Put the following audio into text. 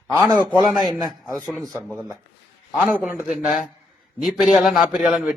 ஆணவ கொலைனா என்ன அதை சொல்லுங்க சார் முதல்ல. ஆணவ கொலைன்றது என்ன? நீ பெரிய ஆளா நான் பெரிய ஆளான்னு.